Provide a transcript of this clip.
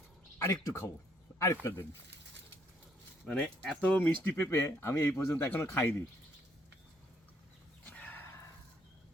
আরেকটু খাবো, আরেকটা দেন। মানে এত মিষ্টি পেঁপে আমি এই পর্যন্ত এখনো খাইনি।